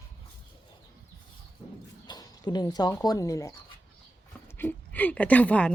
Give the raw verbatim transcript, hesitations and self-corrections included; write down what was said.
ผู้หนึ่งสองคนนี่แหละ ก็จะผ่าน